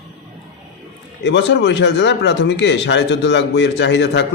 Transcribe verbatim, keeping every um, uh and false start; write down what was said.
এবছর বরিশাল জেলার প্রাথমিকে সাড়ে চোদ্দ লাখ বইয়ের চাহিদা থাকলেও।